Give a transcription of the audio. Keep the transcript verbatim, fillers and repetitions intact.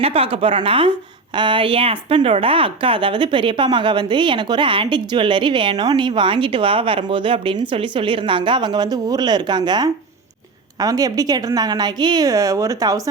என்ன பார்க்க போகிறோன்னா, என் ஹஸ்பண்டோட அக்கா, அதாவது பெரியப்பா மக வந்து எனக்கு ஒரு ஆன்டிக் ஜுவல்லரி வேணும், நீ வாங்கிட்டு வா வரும்போது அப்படின்னு சொல்லி சொல்லியிருந்தாங்க. அவங்க வந்து ஊரில் இருக்காங்க. அவங்க எப்படி கேட்டிருந்தாங்கன்னாக்கி ஒரு தௌசண்ட்.